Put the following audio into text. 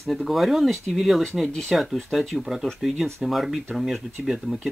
Договоренности, велела снять 10-ю статью про то, что единственным арбитром между Тибетом и